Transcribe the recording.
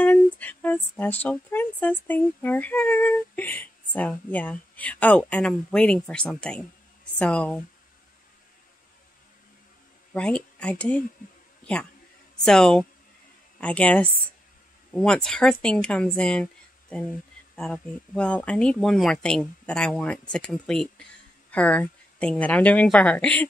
A special princess thing for her. So, yeah. Oh, and I'm waiting for something. So, right? I did. Yeah. So, I guess once her thing comes in, then that'll be, well, I need one more thing that I want to complete her thing that I'm doing for her.